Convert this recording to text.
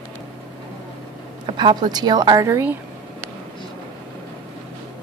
The popliteal artery.